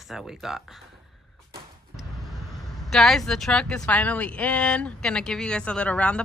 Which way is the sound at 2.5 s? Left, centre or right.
Centre.